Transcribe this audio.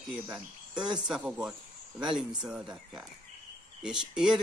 Érdekében összefogott velünk zöldekkel. És.